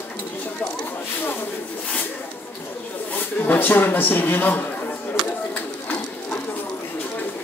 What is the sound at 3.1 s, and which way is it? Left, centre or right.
Speech, left.